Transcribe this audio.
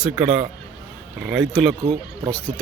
ఇక్కడ రైతులకు ప్రస్తుత.